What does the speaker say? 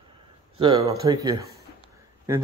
So I'll take you into